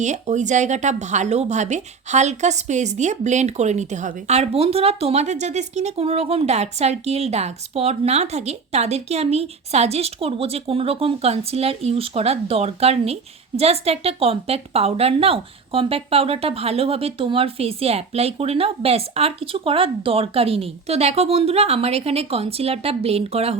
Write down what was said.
ওই জায়গাটা ভালোভাবে হালকা স্পেস দিয়ে ব্লেন্ড করে নিতে হবে। আর বন্ধুরা, তোমাদের যাদের স্কিনে কোনো রকম dark circle, dark spot না থাকে, তাদেরকে আমি সাজেস্ট করব যে কোনো রকম কনসিলার ইউজ করার দরকার নেই। জাস্ট একটা কম্প্যাক্ট পাউডার নাও, কম্প্যাক্ট পাউডারটা ভালোভাবে তোমার ফেসে অ্যাপ্লাই করে নাও, ব্যাস, আর কিছু করার দরকারই নেই। তো দেখো বন্ধুরা, আমার এখানে কনসিলারটা ব্লেন্ড করা।